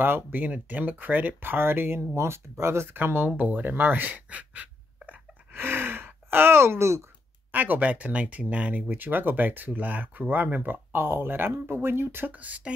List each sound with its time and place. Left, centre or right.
0.0 s speech: right
3.0 s speech: right
5.0 s a sound: right
7.5 s speech: right
12.3 s speech: right